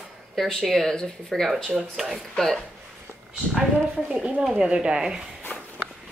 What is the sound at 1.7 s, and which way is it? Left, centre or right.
Speech, centre.